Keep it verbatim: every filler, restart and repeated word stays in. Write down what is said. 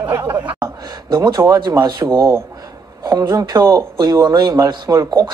너무 좋아하지 마시고 홍준표 의원의 말씀을 꼭.